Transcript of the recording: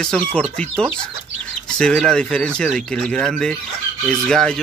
Son cortitos, se ve la diferencia de que el grande es gallo.